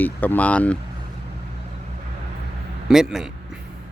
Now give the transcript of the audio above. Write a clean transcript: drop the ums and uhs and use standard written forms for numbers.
อีกประมาณ เมตรหนึ่ง